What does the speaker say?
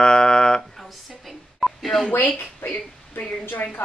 I was sipping. You're awake, but you're enjoying coffee.